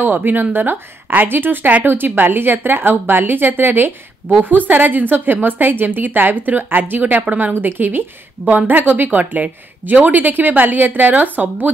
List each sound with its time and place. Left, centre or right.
0.0 s a woman's voice: right